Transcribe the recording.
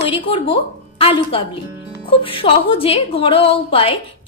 তৈরি করব আলু কাবলি। খুব সহজে ঘরোয়া উপায়ে।